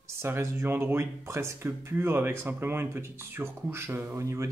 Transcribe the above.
Ça reste du Android presque pur avec simplement une petite surcouche au niveau